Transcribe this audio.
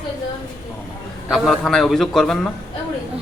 তা আপনারা থানায় অভিযোগ করবেন না?